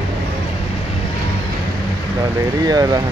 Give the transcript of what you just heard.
La alegría de la